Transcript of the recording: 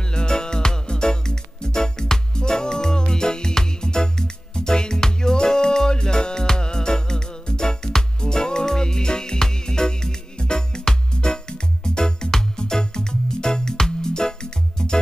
Love for me. Win your love for me.